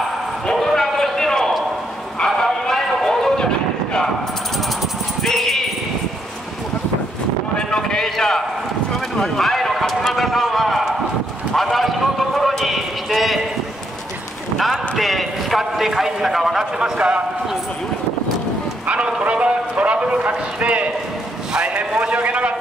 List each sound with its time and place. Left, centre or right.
0.5 s basketball bounce: centre
2.1 s vehicle: centre
5.2 s a sound: centre
7.5 s clip-clop: centre
9.1 s run: centre
11.5 s clip-clop: centre
14.6 s clip-clop: centre
18.9 s clip-clop: centre
21.5 s a sound: centre